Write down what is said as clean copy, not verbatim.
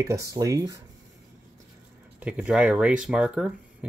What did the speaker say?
Take a sleeve, take a dry erase marker, and